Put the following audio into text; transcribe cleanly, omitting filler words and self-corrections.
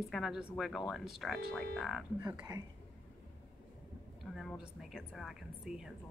He's gonna just wiggle and stretch like that. Okay. And then we'll just make it so I can see his